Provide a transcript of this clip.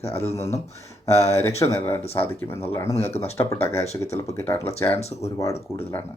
അതിൽ നിന്നും രക്ഷ നേടാനായിട്ട് സാധിക്കും എന്നുള്ളതാണ്. നിങ്ങൾക്ക് നഷ്ടപ്പെട്ട ക്യാഷൊക്കെ ചിലപ്പോൾ കിട്ടാനുള്ള ചാൻസ് ഒരുപാട് കൂടുതലാണ്.